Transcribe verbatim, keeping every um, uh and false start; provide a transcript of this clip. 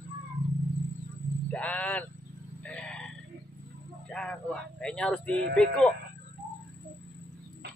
Dan dan wah, kayaknya harus dibego.